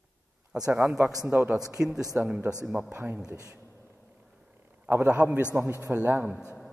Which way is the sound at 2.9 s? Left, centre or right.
Right.